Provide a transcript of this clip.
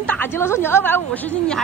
打击了，说你250斤，你还。